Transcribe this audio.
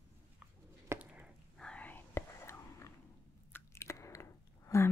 Alright, so let